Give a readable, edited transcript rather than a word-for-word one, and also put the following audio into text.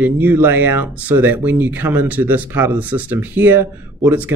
A new layout so that when you come into this part of the system here, what it's going